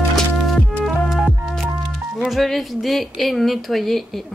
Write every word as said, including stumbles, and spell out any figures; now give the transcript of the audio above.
Bon, je l'ai vidé et nettoyé et